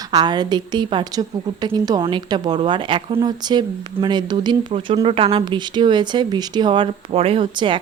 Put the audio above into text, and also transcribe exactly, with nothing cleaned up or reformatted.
আর দেখতেই পারছো পুকুরটা কিন্তু অনেকটা বড়। আর এখন হচ্ছে মানে দুদিন প্রচণ্ড টানা বৃষ্টি হয়েছে, বৃষ্টি হওয়ার পরে হচ্ছে।